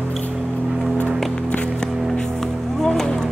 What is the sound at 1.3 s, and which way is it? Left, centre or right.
Music, left.